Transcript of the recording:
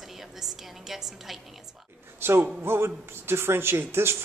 Of the skin and get some tightening as well. So what would differentiate this